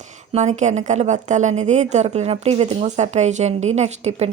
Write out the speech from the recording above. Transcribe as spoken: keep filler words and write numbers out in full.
మనకి వెనకాల బత్తాలు అనేది దొరకలేనప్పుడు ఈ విధంగా ఒకసారి ట్రై చేయండి. Next tip.